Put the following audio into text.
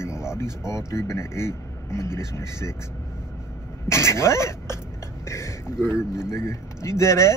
Ain't gonna lie, these all three been an 8. I'm gonna get this one a 6. What? You heard me, nigga. You dead ass?